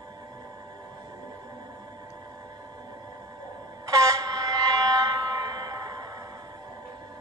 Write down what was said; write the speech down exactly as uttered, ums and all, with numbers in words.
(no speech)